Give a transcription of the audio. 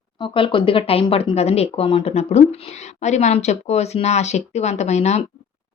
ఒకవేళ కొద్దిగా టైం పడుతుంది కదండి ఎక్కువ అమౌంట్ ఉన్నప్పుడు. మరి మనం చెప్పుకోవాల్సిన ఆ శక్తివంతమైన